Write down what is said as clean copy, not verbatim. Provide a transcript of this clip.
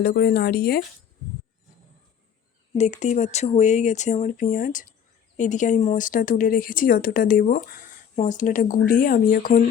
ভালো করে নাড়িয়ে দেখতেই পাচ্ছ হয়েই গেছে আমার পেঁয়াজ। এদিকে আমি মশলা তুলে রেখেছি যতটা দেবো। মশলাটা গুলিয়ে আমি এখন।